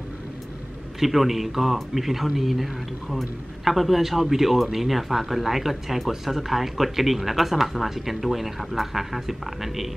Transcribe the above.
คลิปวิดีโอนี้ก็มีเพียงเท่านี้นะคะทุกคน ถ้าเพื่อนๆชอบวิดีโอแบบนี้เนี่ย ฝากกดไลค์ กดแชร์ กด Subscribe กดกระดิ่ง แล้วก็สมัครสมาชิกกันด้วยนะครับ ราคา 50 บาทนั่นเอง